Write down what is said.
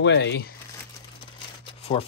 Away for